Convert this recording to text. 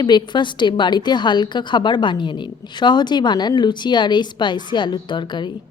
ব্রেকফাস্টে বাড়িতে হালকা খাবার বানিয়ে নিন। সহজেই বানান লুচি আর এই স্পাইসি আলুর তরকারি।